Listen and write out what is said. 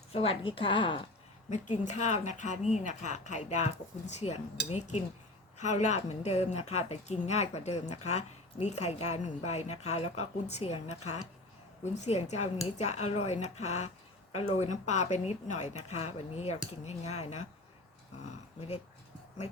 สวัสดีค่ะมากินข้าวนะคะนี่นะคะ ไข่ดาวกับกุนเชียงวันนี้กินข้าวราดเหมือนเดิมนะคะ แต่กินง่ายกว่าเดิมนะคะ มีไข่ดาวหนึ่งใบนะคะ แล้วก็กุนเชียงนะคะ กุนเชียงเจ้านี้จะอร่อยนะคะก็โรยน้ำปลาไปนิดหน่อยนะคะ วันนี้เรากินง่ายๆนะ ไม่ได้ ไม่